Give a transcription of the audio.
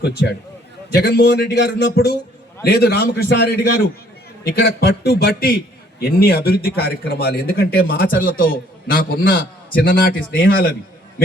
వచ్చాడు. జగన్మోహన్ రెడ్డి గారు ఉన్నప్పుడు లేదు రామకృష్ణారెడ్డి గారు ఇక్కడ పట్టుబట్టి ఎన్ని అభివృద్ధి కార్యక్రమాలు. ఎందుకంటే మాచర్లతో నాకున్న చిన్ననాటి స్నేహాలు అవి.